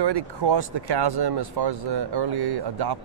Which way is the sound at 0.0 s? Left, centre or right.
Right.